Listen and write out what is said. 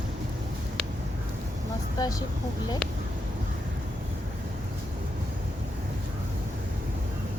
मस्त असे फुगले.